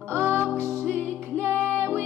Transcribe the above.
Okrzyknęły.